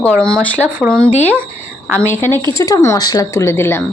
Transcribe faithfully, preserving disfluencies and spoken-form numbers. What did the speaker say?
গরম মশলা ফোড়ন দিয়ে আমি এখানে কিছুটা মশলা তুলে দিলাম।